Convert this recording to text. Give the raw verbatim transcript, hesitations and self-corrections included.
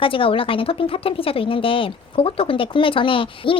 가지가 올라가 있는 토핑 탑텐 피자도 있는데 그것도 근데 구매 전에 이미.